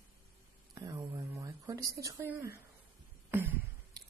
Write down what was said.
Evo, ovo je moje korisničko ime.